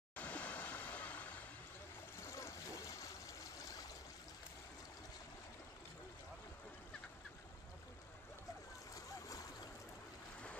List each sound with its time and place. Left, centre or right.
0.1 s waves: centre
2.1 s a sound: left
8.9 s boat: left